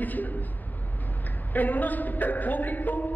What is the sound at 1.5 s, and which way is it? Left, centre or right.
A man's voice, left.